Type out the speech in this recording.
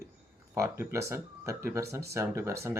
40%, 30%, 70%.